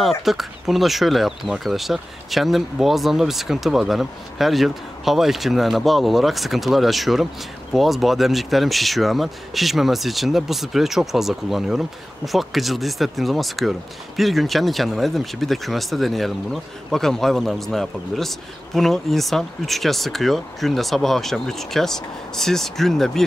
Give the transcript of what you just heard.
Yaptık? Bunu da şöyle yaptım arkadaşlar. Kendim boğazlarımda bir sıkıntı var benim. Her yıl hava iklimlerine bağlı olarak sıkıntılar yaşıyorum. Boğaz bademciklerim şişiyor hemen. Şişmemesi için de bu spreyi çok fazla kullanıyorum. Ufak gıcıltı hissettiğim zaman sıkıyorum. Bir gün kendi kendime dedim ki bir de kümeste deneyelim bunu. Bakalım hayvanlarımızı ne yapabiliriz. Bunu insan 3 kez sıkıyor. Günde sabah akşam 3 kez. Siz günde bir